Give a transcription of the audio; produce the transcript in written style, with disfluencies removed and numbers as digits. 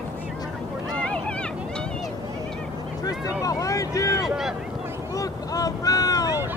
Tristan, behind you! Look around!